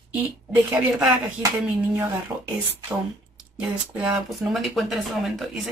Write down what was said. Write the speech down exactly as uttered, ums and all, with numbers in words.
Y dejé abierta la cajita y mi niño agarró esto. Ya descuidada, pues no me di cuenta en ese momento. Y se